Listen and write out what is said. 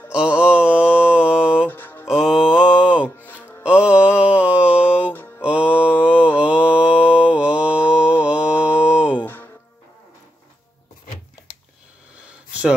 Oh, oh, oh, oh, oh, oh, oh. So.